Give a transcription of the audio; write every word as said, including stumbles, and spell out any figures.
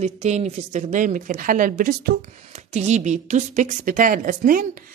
التاني في استخدامك في الحلة البريستو، تجيبي ال toothpicks بتاع الأسنان.